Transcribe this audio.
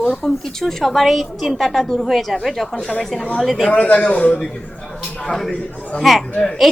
ওরকম কিছু সবার এই চিন্তাটা দূর হয়ে যাবে যখন সবাই সিনেমা হলে দেখবে। হ্যাঁ, এই।